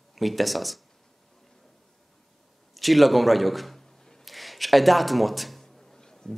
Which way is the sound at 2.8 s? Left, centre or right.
Centre.